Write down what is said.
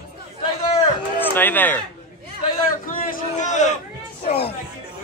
Stay there. Stay there. Stay there, Chris. You're good.